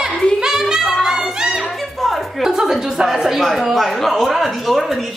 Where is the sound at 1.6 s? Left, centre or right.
Centre.